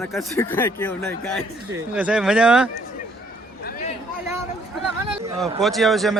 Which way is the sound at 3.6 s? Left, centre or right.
Left.